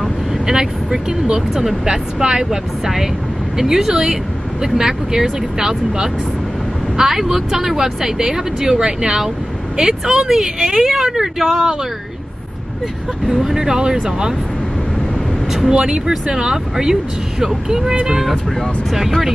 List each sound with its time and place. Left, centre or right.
0.5 s speech: right
2.8 s a woman's voice: centre
13.3 s speech: centre
15.7 s a woman's voice: right
18.9 s speech: centre